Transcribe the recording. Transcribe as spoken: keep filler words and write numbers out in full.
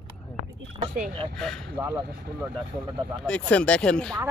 আছে। একটা জাল আছে, ষোলোটা ষোলোটা জাল। দেখছেন, দেখেন।